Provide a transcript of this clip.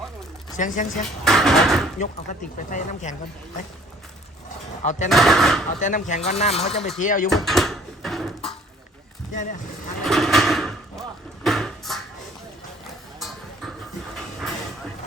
เสียงเสียงเสียง ยกเอากระติกไปใส่น้ำแข็งก่อนไป เอาแต่น้ำแข็งก่อนน้ำเขาจะไปเที่ยวอยู่ เนี่ย